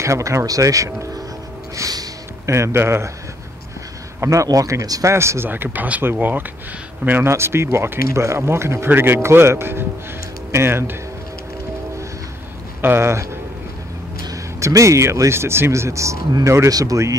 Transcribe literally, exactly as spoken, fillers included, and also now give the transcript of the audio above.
Have a conversation. And, uh, I'm not walking as fast as I could possibly walk. I mean, I'm not speed walking, but I'm walking a pretty good clip. And, uh, to me, at least, it seems it's noticeably